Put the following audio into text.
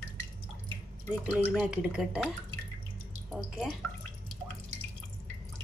ഇത് ക്ലീനാക്കി എടുക്കട്ടെ. ഓക്കെ.